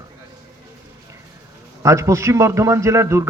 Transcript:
আজ পশ্চিম বর্ধমান জেলার দুর্গা।